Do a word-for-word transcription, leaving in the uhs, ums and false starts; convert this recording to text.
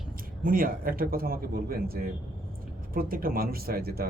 মুনিয়া, একটা কথা আমাকে বলবেন যে প্রত্যেকটা মানুষ চায় যে তার।